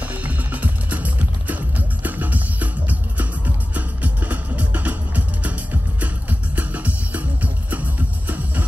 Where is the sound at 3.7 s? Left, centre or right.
Centre.